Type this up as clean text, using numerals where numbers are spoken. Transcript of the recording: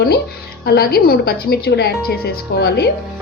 అలాగే 3 పచ్చిమిర్చి కూడా యాడ్ చేసేసుకోవాలి.